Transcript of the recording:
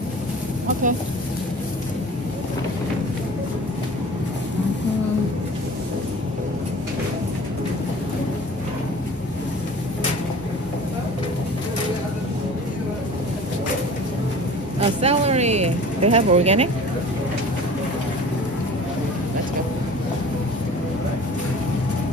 Okay. Celery. Do you have organic? Let's go.